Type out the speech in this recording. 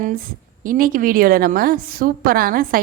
இன்றைக்கி வீடியோவில் நம்ம சூப்பரான.